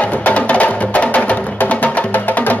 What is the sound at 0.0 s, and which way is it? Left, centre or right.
Music, left.